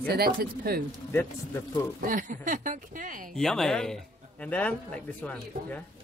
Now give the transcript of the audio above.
So that's its poo. That's the poo. Okay. Yummy. And then like this one, yeah.